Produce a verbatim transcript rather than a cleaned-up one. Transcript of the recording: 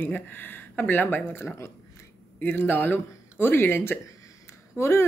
அப்படிலாம் பயமுறுத்தினாங்க. இருந்தாலும் ஒரு இளைஞன் ஒரு